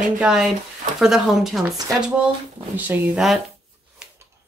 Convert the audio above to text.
Guide for the hometown schedule. Let me show you that.